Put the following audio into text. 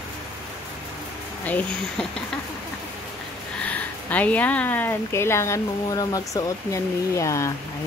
Ay. Ayan, kailangan mo muna magsuot niyan, Mia.